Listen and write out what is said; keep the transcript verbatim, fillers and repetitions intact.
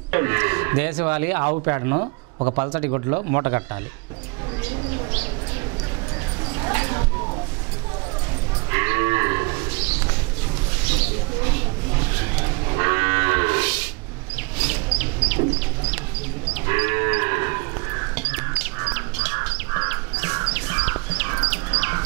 దేశవాళీ ఆవు పేడను ఒక పల్చటి గుడ్డలో మూటగట్టాలి.